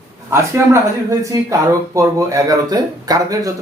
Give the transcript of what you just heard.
আজকে আমরা হাজির হয়েছি কারক পর্ব 11-তে। কারকের যত